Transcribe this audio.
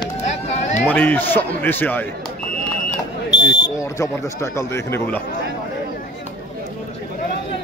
मनीष सामने से आए, एक और जबरदस्त टैकल देखने को मिला।